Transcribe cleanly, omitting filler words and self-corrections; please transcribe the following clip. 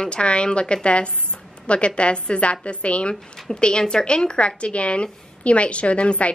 Time, look at this, look at this, is that the same? If they answer incorrect again, you might show them side.